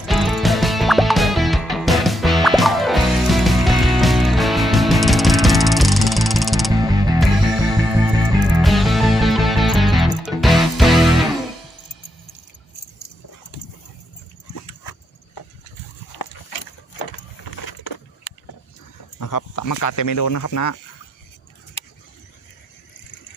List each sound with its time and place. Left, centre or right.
0.0 s music: centre
16.1 s dog: left
19.2 s a sound: left